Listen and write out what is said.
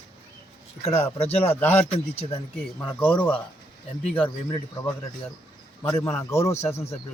ఇక్కడ ప్రజల దాహార్తిని తీర్చేదానికి మన గౌరవ ఎంపీ గారు వేమిరెడ్డి ప్రభాకర్ రెడ్డి గారు, మరి మన గౌరవ శాసనసభ్యులు.